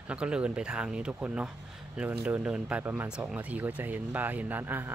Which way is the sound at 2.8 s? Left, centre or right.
Right.